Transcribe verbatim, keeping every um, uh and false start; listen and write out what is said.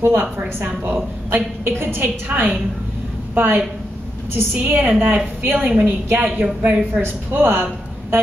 Pull up, for example. Like, it could take time, but to see it and that feeling when you get your very first pull up, that.